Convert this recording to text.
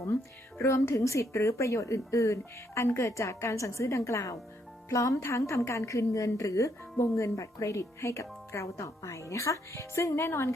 รวมถึงสิทธิ์หรือประโยชน์อื่น ๆ อันเกิดจากการสั่งซื้อดังกล่าว พร้อมทั้งทำการคืนเงินหรือวงเงินบัตรเครดิตให้กับเราต่อไปนะคะ ซึ่งแน่นอน